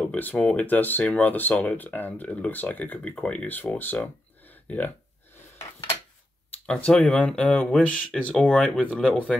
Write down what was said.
Little bit small, it does seem rather solid, and it looks like it could be quite useful. So yeah, I tell you, man, Wish is all right with little things.